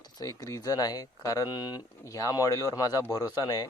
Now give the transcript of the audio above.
त्याचं एक रिझन आहे, कारण ह्या मॉडेलवर माझा भरोसा नाही.